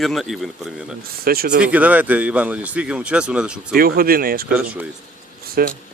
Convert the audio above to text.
І ви правомірно. Все чудово. Скільки, давайте, Іван Владимирович, скільки вам часу треба, щоб це Півгодини, я ж кажу. Хорошо, є. Все.